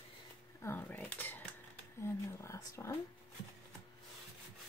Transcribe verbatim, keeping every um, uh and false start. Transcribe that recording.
All right, and the last one.